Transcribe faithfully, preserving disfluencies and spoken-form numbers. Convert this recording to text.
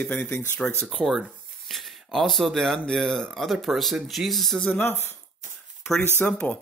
If anything strikes a chord. Also then, the other person, Jesus is enough. Pretty simple.